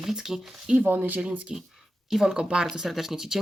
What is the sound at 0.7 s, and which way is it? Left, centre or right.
Speech, right.